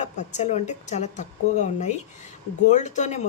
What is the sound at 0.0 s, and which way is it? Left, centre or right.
Speech, left.